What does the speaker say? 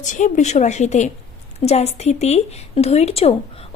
বৃষ রাশিতে, যা স্থিতি, ধৈর্য।